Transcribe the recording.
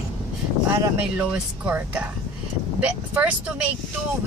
Para may lowest score ka. First to make two.